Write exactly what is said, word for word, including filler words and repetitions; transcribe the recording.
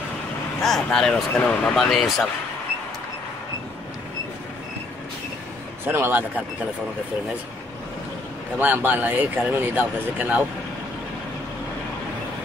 Da, n-are rost, că nu, mă bag ei în sală. Să nu mă vadă că cu telefonul că filmez. Că mai am bani la ei care nu-i dau, că zic că n-au.